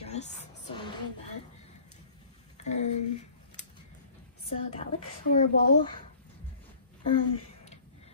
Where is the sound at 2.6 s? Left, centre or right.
Left.